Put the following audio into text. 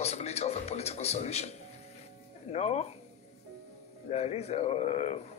Possibility of a political solution? No, there is.